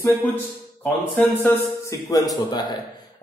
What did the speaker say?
इसमें कुछ consensus sequence होता है।